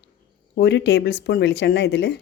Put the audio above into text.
1 table spoon വെളിച്ചെണ്ണ ഇതിൽ